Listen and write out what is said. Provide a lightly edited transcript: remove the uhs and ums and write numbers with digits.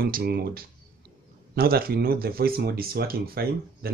Counting mode. Now that we know the voice mode is working fine, the